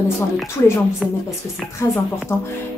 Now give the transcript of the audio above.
Prenez soin de tous les gens que vous aimez parce que c'est très important.